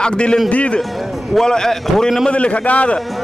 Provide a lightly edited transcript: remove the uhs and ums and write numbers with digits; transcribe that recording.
Lacagdilandiida wala hurinimada likagaada.